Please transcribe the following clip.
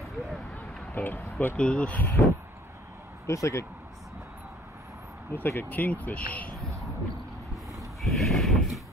The fuck is this? Looks like a kingfish.